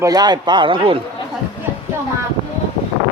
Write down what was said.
บ่ยายป้าทั้งคุณ เจ้ามา